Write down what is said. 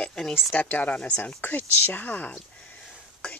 And he stepped out on his own. Good job. Good